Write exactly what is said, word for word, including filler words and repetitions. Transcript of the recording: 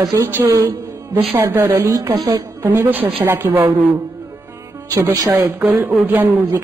راځئ چې د سردار علي کسټ په نوې سلسله کې واورو چې د شاهد ګل اوډین موزیک.